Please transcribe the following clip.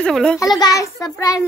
बोलो। Hello guys, subscribe.